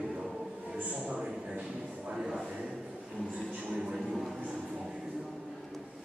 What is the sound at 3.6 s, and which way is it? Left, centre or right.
Speech, right.